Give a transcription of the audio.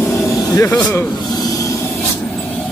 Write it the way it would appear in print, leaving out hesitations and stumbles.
Yo.